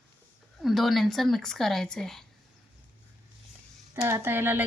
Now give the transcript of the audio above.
दोन्हींचं mix करायचं आहे. तर आता याला.